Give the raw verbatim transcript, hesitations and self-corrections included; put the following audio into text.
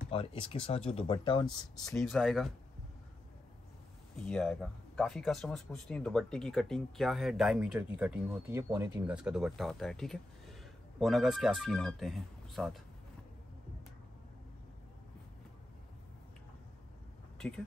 और इसके साथ जो दुपट्टा और स्लीव्स आएगा ये आएगा। काफ़ी कस्टमर्स पूछते हैं दुपट्टे की कटिंग क्या है, ढाई मीटर की कटिंग होती है, पौने तीन गज का दुपट्टा होता है, ठीक है। पौना गज के आस्तीन होते हैं साथ, ठीक है।